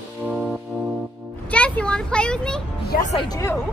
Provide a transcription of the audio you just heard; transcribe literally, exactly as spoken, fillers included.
Jess, you want to play with me? Yes, I do.